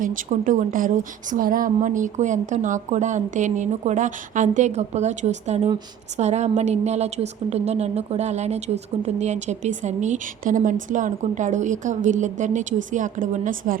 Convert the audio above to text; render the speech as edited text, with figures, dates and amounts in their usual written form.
పెంచుకుంటూ ఉంటారు. స్వర అమ్మ నీకు ఎంతో నాకు కూడా అంతే, నేను కూడా అంతే గొప్పగా చూస్తాను. స్వర అమ్మ నిన్ను ఎలా చూసుకుంటుందో నన్ను కూడా అలానే చూసుకుంటుంది అని చెప్పి సన్నీ తన మనసులో అనుకుంటాడు. ఇక వీళ్ళిద్దరిని చూసి అక్కడ ఉన్న స్వర.